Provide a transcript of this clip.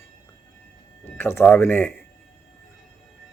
കർത്താവിനെ.